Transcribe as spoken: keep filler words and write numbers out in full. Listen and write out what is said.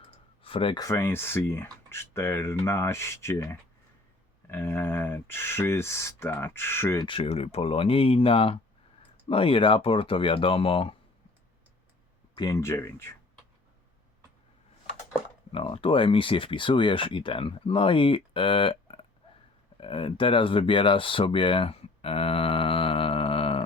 Frequency czternaście e, trzysta trzy, czyli polonijna. No i raport to wiadomo pięć dziewięć. No, tu emisję wpisujesz i ten. No i e, e, teraz wybierasz sobie e,